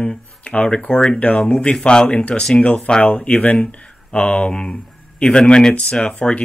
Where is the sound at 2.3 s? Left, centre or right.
Centre.